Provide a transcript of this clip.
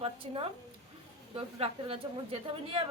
পারছি না, তো একটু ডাক্তারের কাছে আমার যেতে হবে, নিয়ে যাবে।